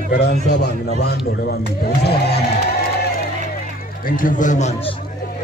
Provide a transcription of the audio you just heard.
Karansa abang'ina bandore baminto gose abamama. Thank you very much.